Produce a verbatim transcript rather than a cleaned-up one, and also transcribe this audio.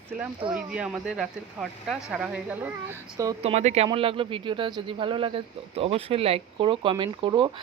ছিলাম তো ওই দিয়ে আমাদের রাতের খাবারটা সারা হয়ে গেল। তো তোমাদের কেমন লাগলো ভিডিওটা? যদি ভালো লাগে তো অবশ্যই লাইক করো, কমেন্ট করো।